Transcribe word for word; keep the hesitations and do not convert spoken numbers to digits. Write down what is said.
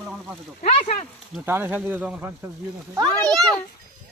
টানে ফেল দিয়ে তখন পাঁচ দিয়ে।